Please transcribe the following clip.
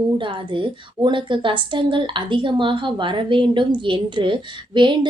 கூடாது. உனக்கு கஷ்டங்கள் அதிகமாக வர வேண்டும் என்று.